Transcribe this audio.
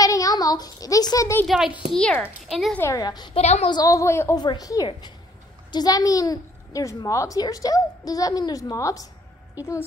Fighting Elmo, they said they died here, in this area, but Elmo's all the way over here. Does that mean there's mobs here still? Does that mean there's mobs? You think?